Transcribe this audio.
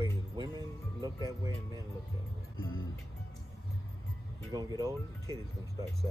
Women look that way and men look that way. You're gonna get older, your titties gonna start sagging.